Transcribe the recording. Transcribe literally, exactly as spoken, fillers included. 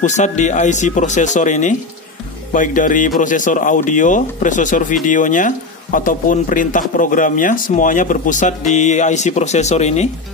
Pusat di I C prosesor ini, baik dari prosesor audio, prosesor videonya, ataupun perintah programnya, semuanya berpusat di I C prosesor ini.